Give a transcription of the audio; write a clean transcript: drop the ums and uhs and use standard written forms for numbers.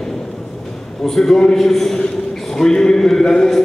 Усвідомлюючи свою відповідальність.